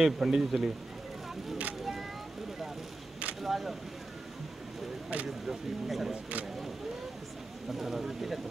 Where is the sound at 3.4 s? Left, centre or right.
Centre.